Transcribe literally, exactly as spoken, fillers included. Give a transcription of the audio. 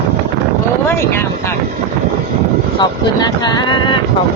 โอ้ยงามค่ะ ขอบคุณนะคะขอบ